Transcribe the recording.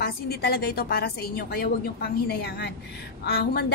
Hindi talaga ito para sa inyo, kaya huwag niyong panghinayangan. Humanda.